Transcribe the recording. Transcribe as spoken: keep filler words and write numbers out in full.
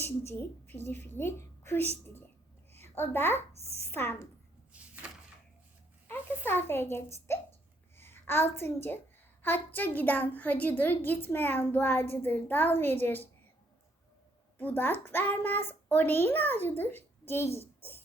Beşinci fili fili kuş dili. O da susam. Arka sayfaya geçtik. Altıncı, hacca giden hacıdır, gitmeyen duacıdır, dal verir, budak vermez. O neyin ağacıdır? Geyik.